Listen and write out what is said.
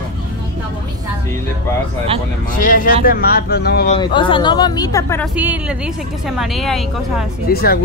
Nunca ha vomitado. Sí le pasa, le pone mal. Sí, se siente mal, pero no me vomita. O sea, no vomita, pero sí le dice que se marea y cosas así. Sí se